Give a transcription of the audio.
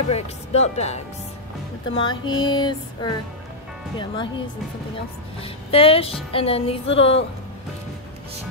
Fabrics, belt bags with the mahis, or yeah, mahis and something else. Fish, and then these little